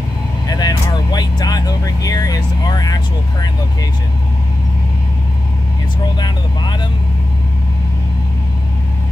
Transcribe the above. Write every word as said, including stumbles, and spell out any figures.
And then our white dot over here is our actual current location. You can scroll down to the bottom.